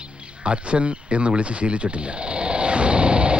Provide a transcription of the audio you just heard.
അച്ഛൻ എന്ന് വിളിച്ച് ശീലിച്ചിട്ടില്ല.